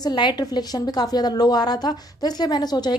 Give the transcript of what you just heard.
Light reflection भी काफ़ी ज़्यादा लो आ रहा था, तो इसलिए मैंने सोचा है।